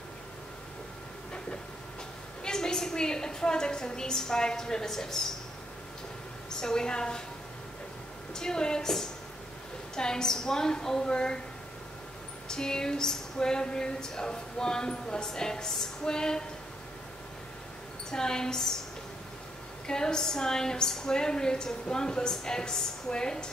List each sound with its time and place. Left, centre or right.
2.4 s a woman's voice: centre
6.6 s a woman's voice: centre
8.4 s a woman's voice: centre
12.4 s a woman's voice: centre
18.1 s a woman's voice: centre
19.9 s a woman's voice: centre